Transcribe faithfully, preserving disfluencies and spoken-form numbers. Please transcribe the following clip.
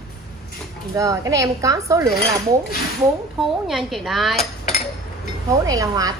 Rồi cái này em có số lượng là bốn bốn thố nha anh chị. Đây, thố này là họa.